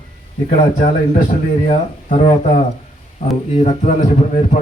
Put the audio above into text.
ఇక్కడ చాలా industrial area, తర్వాత ఈ రక్తదాన శిబిరం ఏర్పాటు.